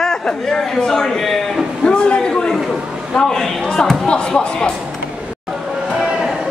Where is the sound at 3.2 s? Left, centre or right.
Centre.